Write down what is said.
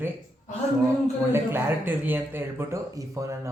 ಒಳ್ಳೆ ಕ್ಲಾರಿಟಿ ಇರಲಿ ಅಂತ ಹೇಳ್ಬಿಟ್ಟು ಈ ಫೋನನ್ನು.